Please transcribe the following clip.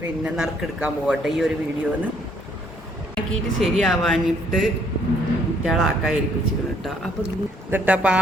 പിന്നെ നറുക്കെടുക്കാൻ പോകട്ടെ ഈ ഒരു വീഡിയോന്ന് ആക്കിയിട്ട് ശരിയാവാഞ്ഞിട്ട് കുട്ടികളാക്കാൻ ഏൽപ്പിച്ചിരിക്കണം കേട്ടോ. അപ്പോൾ ഇതിട്ടാ.